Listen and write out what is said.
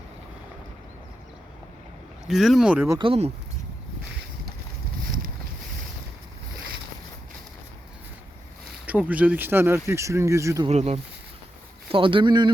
Gidelim mi oraya bakalım mı? Çok güzel iki tane erkek sülün geziyordu buralarda. Ta demin önüm.